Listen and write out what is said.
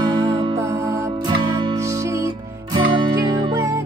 Baa, black sheep, have you